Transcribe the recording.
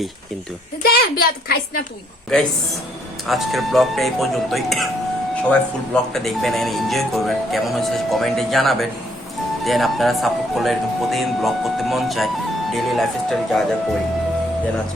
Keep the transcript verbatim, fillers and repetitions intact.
কিন্তু দে বিয়া খাইস না তুই। গাইস, আজকের ব্লগটা এই পর্যন্তই। সবাই ফুল ব্লগটা দেখবেন এন্ড এনজয় করবেন। কেমন হয়েছে কমেন্টে জানাবেন। দেন আপনারা সাপোর্ট করলে এরকম প্রতিদিন ব্লগ করতে মন চায়, ডেইলি লাইফস্টাইল যা যা করি। দেন আজকে।